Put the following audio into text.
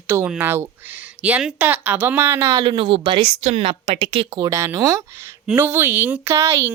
ఉన్నావు. ఎంత అవమానాలు నువ్వు భరిస్తున్నప్పటికీ కూడాను నువ్వు ఇంకా.